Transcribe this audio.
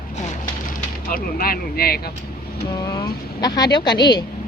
ค่ะ เอารุ่นน้อยรุ่นใหญ่ครับ อ๋อ ราคาเดียวกั๋นอี้